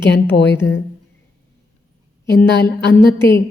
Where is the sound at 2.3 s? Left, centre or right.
Left.